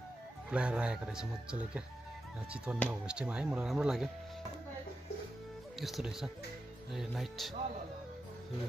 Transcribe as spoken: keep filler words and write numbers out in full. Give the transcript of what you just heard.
फुलाएर राखेको रहेछ मजाले क्या यहाँ चितवनमा होमस्टेमा है। मलाई राम्रो लाग्यो, यस्तो रहेछ। ए नाइट।